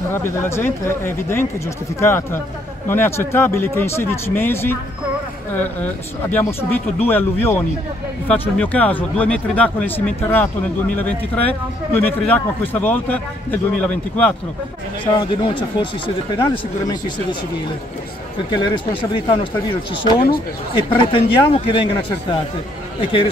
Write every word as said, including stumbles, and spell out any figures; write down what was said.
La rabbia della gente è evidente e giustificata. Non è accettabile che in sedici mesi eh, eh, abbiamo subito due alluvioni. Vi faccio il mio caso, due metri d'acqua nel seminterrato nel duemilaventitré, due metri d'acqua questa volta nel duemilaventiquattro. Sarà una denuncia forse in sede penale, sicuramente in sede civile, perché le responsabilità a nostro avviso ci sono e pretendiamo che vengano accertate e che i